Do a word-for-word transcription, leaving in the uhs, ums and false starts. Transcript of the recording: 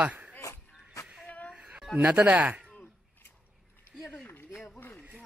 那得嘞。